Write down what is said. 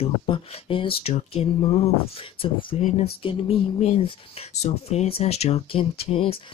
is stroke and move, so fitness can be missed, so face I stroke and chase.